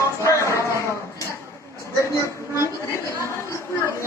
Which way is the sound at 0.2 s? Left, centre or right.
Left.